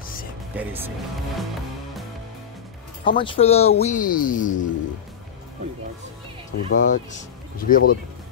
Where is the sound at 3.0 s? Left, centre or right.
Centre.